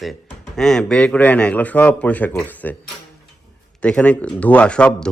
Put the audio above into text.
হ্যাঁ, বের করে এনে এগুলো সব পরিষ্কার করছে। তো এখানে ধোয়া, সব।